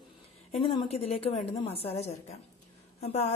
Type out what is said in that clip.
ഇനി നമുക്കിതിലേക്ക് വേണ്ടുന്ന മസാല ചേർക്കാം. അപ്പോൾ